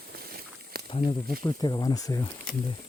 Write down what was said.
다녀도 못 볼 때가 많았어요. 근데